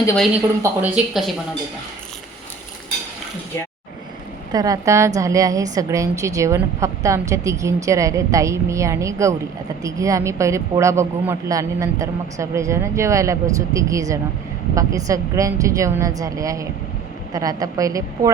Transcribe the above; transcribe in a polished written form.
म्हणजे वहिनीकडून पकोडे शिक कसे बनवते. तर आता झाले आहे सगळ्यांचे जेवण, फक्त आमच्या तिघींचे राहिले, ताई, मी आणि गौरी. आता तिघी आम्ही पहिले पोळा बघू म्हटलं आणि नंतर मग सगळेजण जेवायला बसू तिघीजणं. बाकी सगळ्यांचे जेवण झाले आहे. तर आता पहिले पोळा.